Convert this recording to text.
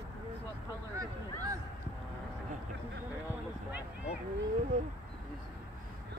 What color? They all look black. Oh.